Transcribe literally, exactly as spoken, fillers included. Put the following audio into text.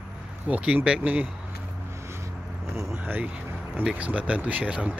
Walking back ni, hmm, I ambil kesempatan to share something.